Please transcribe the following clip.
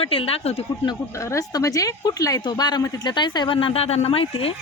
Hotel दाखवते कुठनं कुठं रस्ता म्हणजे कुठला आहे तो. बारामतीतल्या ताईसाहेबांना दादांना माहिती आहे.